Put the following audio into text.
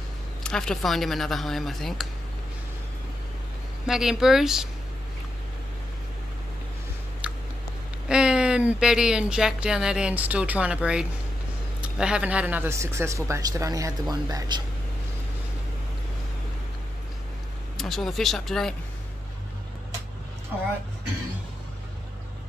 I have to find him another home, I think. Maggie and Bruce. And Betty and Jack down that end still trying to breed. They haven't had another successful batch. They've only had the one batch. That's all the fish up to date. Alright.